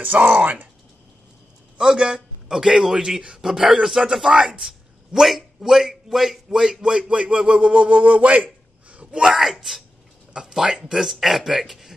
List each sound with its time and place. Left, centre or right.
0.4 s speech: right
1.8 s a man's voice: centre
9.2 s speech: centre